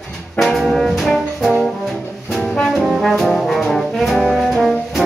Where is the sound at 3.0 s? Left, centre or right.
Centre.